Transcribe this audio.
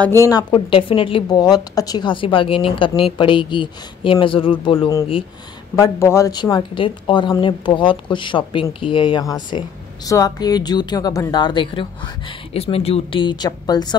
Again आपको definitely बहुत अच्छी खासी बार्गेनिंग करनी पड़ेगी, ये मैं ज़रूर बोलूँगी, बट बहुत अच्छी मार्केट है और हमने बहुत कुछ शॉपिंग की है यहाँ से। आप ये जूतियों का भंडार देख रहे हो, इसमें जूती चप्पल सब।